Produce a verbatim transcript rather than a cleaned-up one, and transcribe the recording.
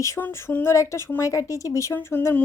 ভীষণ সুন্দর একটা সময় কাটিয়েছি, ভীষণ সুন্দর।